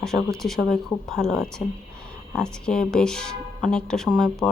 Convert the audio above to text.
আশা করছি সবাই খুব ভালো আছেন। আজকে বেশ অনেকটা সময় পর।